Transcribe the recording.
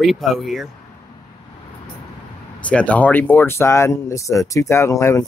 Repo here. It's got the HardieBoard siding. This is a 2011